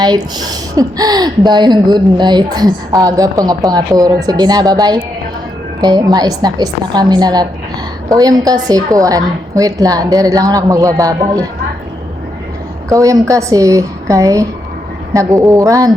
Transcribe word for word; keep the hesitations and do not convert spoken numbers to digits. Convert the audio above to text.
Night. Dayon good night. Aga pa nga pangaturog. Sige na, bye-bye. Kay ma-snack-snack kami na lat. Kauyam kasi kuan. Wait lang, diri lang ako magbababay. Kauyam kasi kay nag-uuran.